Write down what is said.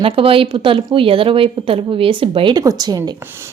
వెనక వైపు తలుపు ఎదరవైపు తలుపు వేసి బయటకు వచ్చేయండి.